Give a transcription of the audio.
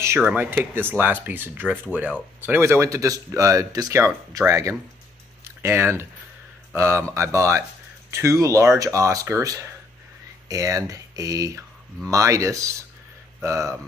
Sure, I might take this last piece of driftwood out. So anyways, I went to Discount Dragon, and I bought two large Oscars and a Midas.